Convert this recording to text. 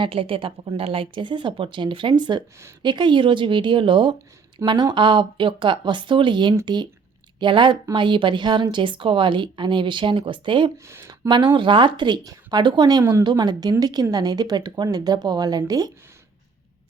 అట్లయితే తప్పకుండా లైక్ చేసి సపోర్ట్ చేయండి ఫ్రెండ్స్. ఇక ఈరోజు వీడియోలో మనం ఆ యొక్క వస్తువులు ఏంటి, ఎలా ఈ పరిహారం చేసుకోవాలి అనే విషయానికి వస్తే, మనం రాత్రి పడుకునే ముందు మన దిండు కింద అనేది పెట్టుకొని నిద్రపోవాలండి.